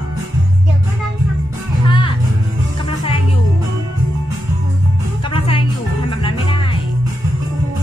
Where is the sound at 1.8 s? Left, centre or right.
Centre.